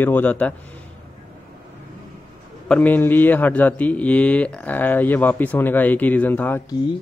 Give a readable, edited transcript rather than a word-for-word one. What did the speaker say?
हो जाता है। पर मेनली ये हट जाती, ये वापस होने का एक ही रीज़न था कि।